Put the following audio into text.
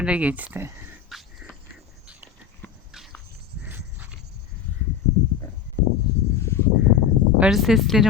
Geçti. Arı sesleri.